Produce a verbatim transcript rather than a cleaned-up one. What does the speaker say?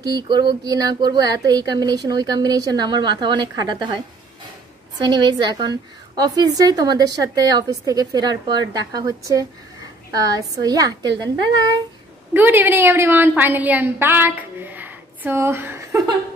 কি করব কি না করব, এত এই কম্বিনেশন ওই কম্বিনেশন, আমার মাথা অনেক খাটাতে হয়। সো এনিওয়েজ, এখন অফিস যাই, তোমাদের সাথে অফিস থেকে ফেরার পর দেখা হচ্ছে। So yeah, till then bye bye. Good evening everyone, finally I am back. So.